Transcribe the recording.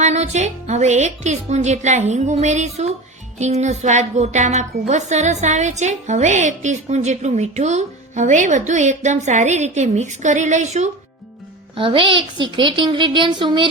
છે. હવે 1 ટીસ્પૂન જેટલા હિંગ ઉમેરીશું. હિંગનો સ્વાદ ગોટામાં ખૂબ જ સરસ આવે છે. હવે 1 ટીસ્પૂન જેટલું મીઠું. હવે બધું એકદમ સારી રીતે મિક્સ કરી લઈશું. હવે એક સિક્રેટ ઇન્ગ્રીડિયન્ટ્સ ઉમેરી.